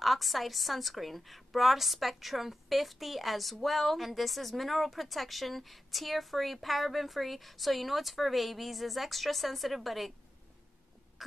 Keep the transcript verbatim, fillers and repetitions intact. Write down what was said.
Oxide Sunscreen, broad spectrum fifty as well. And this is mineral protection, tear free, paraben free, so you know it's for babies. It's extra sensitive, but it